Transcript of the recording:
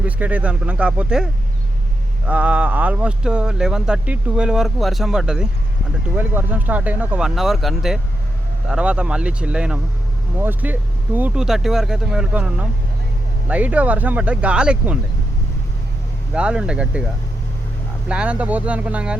Biscuit అయితే అనుకున్నాం. కాకపోతే ఆల్మోస్ట్ 11:30 12 వరకు వర్షం పడ్డది. అంటే 12కి వర్షం స్టార్ట్ అయినా ఒక 1 అవర్ అంతే. తర్వాత మళ్ళీ చిల్ అయినాము. మోస్ట్లీ 2-2:30 వరకు అయితే మేలుకొని ఉన్నాం. లైట్గా వర్షం పడ్డది, గాలి ఎక్కువ ఉంది, గాలి ఉండే గట్టిగా. ప్లాన్ అంతా పోతుంది అనుకున్నాం కానీ.